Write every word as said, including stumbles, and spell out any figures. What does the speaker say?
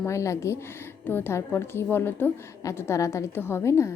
সময় লাগে। তো তারপর কি বলো তো, এত তাড়াতাড়ি তো হবে না।